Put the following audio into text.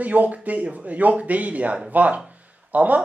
Yok değil yani, var. Ama